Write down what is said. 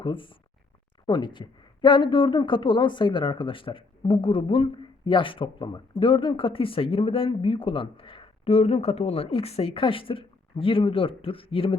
9, 12. Yani 4'ün katı olan sayılar arkadaşlar. Bu grubun yaş toplamı. 4'ün katı ise 20'den büyük olan 4'ün katı olan ilk sayı kaçtır? 24'tür. 20.